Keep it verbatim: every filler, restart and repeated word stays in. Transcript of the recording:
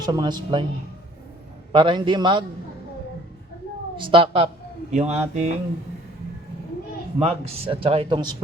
Sa mga spline para hindi mag stack up yung ating mags at saka itong spline.